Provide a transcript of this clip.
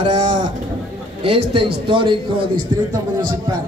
Para este histórico distrito municipal.